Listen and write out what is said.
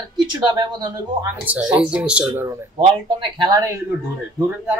কিছুটা ব্যবধান হইব। আমি আচ্ছা, এই জিনিসটার কারণে ওয়ালটনে খেলাটাই হইলো ডোরের কারণে।